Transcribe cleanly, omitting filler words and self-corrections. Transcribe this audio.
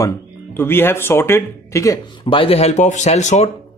तो we have sorted, ठीक है, by the help of cell sort.